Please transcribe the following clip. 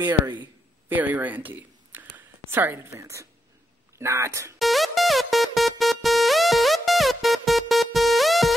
Very, very ranty. Sorry in advance. Not.